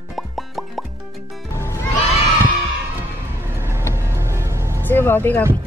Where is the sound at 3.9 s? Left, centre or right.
Right.